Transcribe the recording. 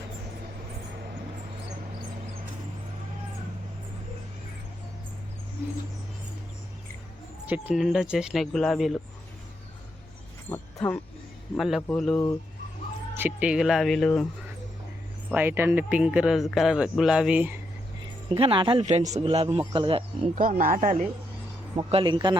చెట్టు నిండా వచ్చేసినాయి గులాబీలు మొత్తం. మల్లెపూలు, చిట్టి గులాబీలు, white and pink rose colour గులాబీ. ఇంకా నాటాలి ఫ్రెండ్స్, గులాబీ మొక్కలుగా ఇంకా నాటాలి మొక్కలు ఇంకా.